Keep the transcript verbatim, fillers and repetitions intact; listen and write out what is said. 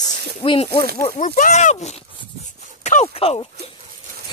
We, we're, we're, we're, Coco!